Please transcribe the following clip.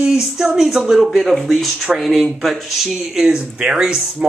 She still needs a little bit of leash training, but she is very smart.